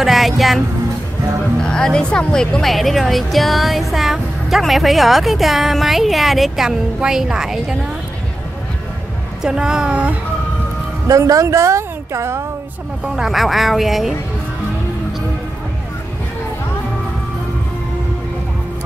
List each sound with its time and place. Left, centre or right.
0.0 s music: centre
1.6 s speech: centre
9.4 s a woman's voice: centre
11.1 s a woman's voice: right
13.0 s speech: centre